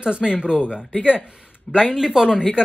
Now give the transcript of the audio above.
सच में इंप्रूव होगा, ठीक है। ब्लाइंडली फॉलो नहीं।